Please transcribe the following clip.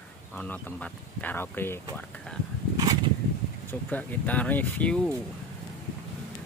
Ono tempat karaoke keluarga. Coba kita review.